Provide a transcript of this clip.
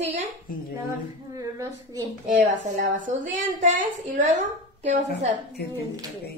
¿Sigue? Los dientes. Eva se lava sus dientes y luego, ¿qué vas a hacer?